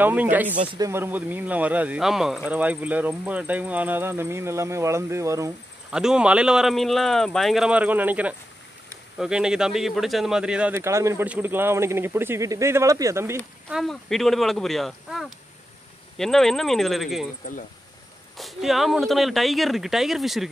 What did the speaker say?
Coming guys. First time வரும்போது மீன்லாம் வராது. ஆமா, வர வாய்ப்பு இல்லை. ரொம்ப டைம் ஆனாதான் அந்த மீன் எல்லாமே வளர்ந்து வரும். அதுவும் மலையில வர மீன்லாம் பயங்கரமா இருக்கும்னு நினைக்கிறேன். ஓகே, இன்னைக்கு தம்பிக்கு பிடிச்ச அந்த மாதிரி ஏதாவது கலர் மீன் பிடிச்சி கொடுக்கலாம். அவனுக்கு இன்னைக்கு பிடிச்சி வீட்டுக்கு. டேய், இதை வளர்ப்பியா தம்பி? ஆமா. வீட்டுக்கு கொண்டு போய் வளர்க்க போறியா? ஆ. என்ன மீன் இதுல இருக்கு? கல்லா. ஏய், ஆமா, ஒண்ணு துணையில டைகர் இருக்கு, டைகர் ஃபிஷ் இருக்கு.